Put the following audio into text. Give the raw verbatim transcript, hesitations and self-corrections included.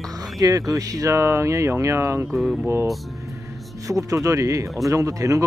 크게 그 시장의 영향 그 뭐 수급 조절이 어느 정도 되는 것.